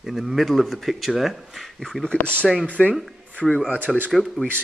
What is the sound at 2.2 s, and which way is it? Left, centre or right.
Speech, left.